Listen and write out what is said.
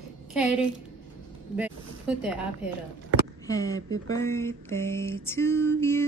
Katie, put that iPad up. Happy birthday to you.